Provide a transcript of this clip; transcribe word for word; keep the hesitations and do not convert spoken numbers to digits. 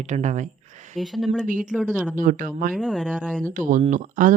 അവൻ. ശേഷം നമ്മൾ വീട്ടിലോട്ട് നടന്നു കേട്ടോ. മഴ വരാറായെന്ന് തോന്നുന്നു. അത്.